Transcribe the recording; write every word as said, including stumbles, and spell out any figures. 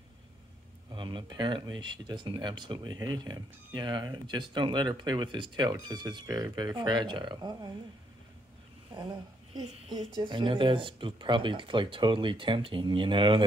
Um, apparently she doesn't absolutely hate him. Yeah, just don't let her play with his tail because it's very, very Oh, I know. fragile. Oh, I know. I know. He's he's just I know feeling that's probably like totally tempting, you know.